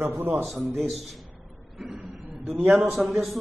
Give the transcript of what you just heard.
પ્રભુનો આ સંદેશ છે. દુનિયાનો સંદેશ શું?